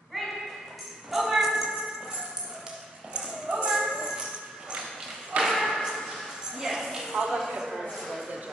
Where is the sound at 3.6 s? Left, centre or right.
Centre.